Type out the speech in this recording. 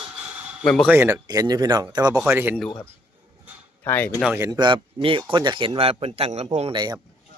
มันบ่เคยเห็นดอกเห็นอยู่พี่น้อง แต่ว่าบ่ค่อยได้เห็นดูครับ ใช่พี่น้องเห็นเพื่อมีคนอยากเห็นว่าเพิ่นตั้งลำโพงไหนครับ